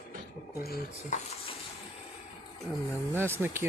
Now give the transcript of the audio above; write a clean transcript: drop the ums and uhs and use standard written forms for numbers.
Розпаковуються МНСники.